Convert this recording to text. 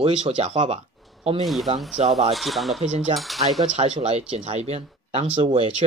不会说假话吧？后面乙方只好把机房的配线架挨个拆出来检查一遍。当时我也确。